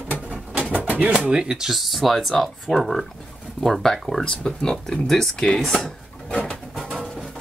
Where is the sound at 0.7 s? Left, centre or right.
Right.